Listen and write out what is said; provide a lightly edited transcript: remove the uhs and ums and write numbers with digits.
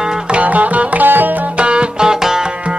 (no speech)